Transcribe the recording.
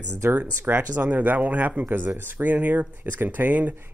Dirt and scratches on there. That won't happen because the screen in here is contained.